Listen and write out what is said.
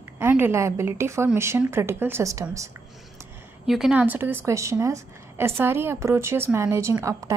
and reliability for mission critical systems. You can answer to this question as SRE approaches managing uptime.